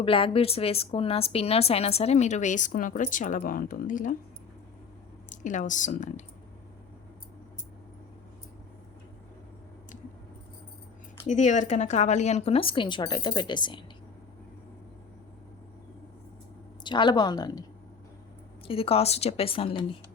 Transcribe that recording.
Black beads వేసుకున్న spinners అయినా సరే మీరు వేసుకున్నా కూడా చాలా బాగుంటుంది. ఇలా ఇలా వస్తుందండి. ఇది ఎవరికైనా కావాలి అనుకున్న స్క్రీన్ షాట్ అయితే పెట్టేసేయండి. చాలా బాగుందండి. ఇది కాస్ట్ చెప్పేస్తానులేండి.